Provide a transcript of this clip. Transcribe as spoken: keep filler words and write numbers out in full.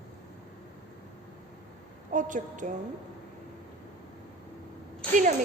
Oturttum. Dinamik.